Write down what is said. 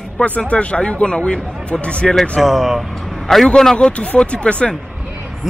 Percentage are you gonna win for this election? Are you gonna go to 40%?